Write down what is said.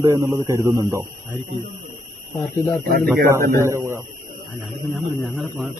എന്നുള്ളത് കരുതുന്നുണ്ടോ? ആയിരിക്കും. അല്ല, അതിപ്പോ ഞാൻ പറഞ്ഞു, ഞങ്ങളെ.